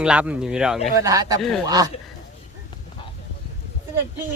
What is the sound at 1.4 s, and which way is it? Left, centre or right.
Speech, centre.